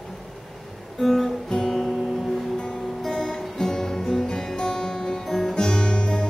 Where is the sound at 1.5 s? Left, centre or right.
Centre.